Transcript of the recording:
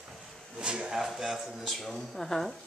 There'll be a half bath in this room. Uh-huh.